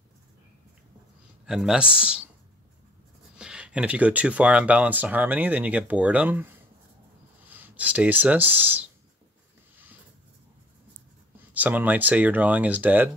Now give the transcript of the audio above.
and mess. And if you go too far on balance and harmony, then you get boredom, stasis. Someone might say your drawing is dead.